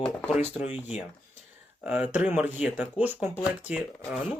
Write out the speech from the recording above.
Пристрою є. Тример є також в комплекті. Ну,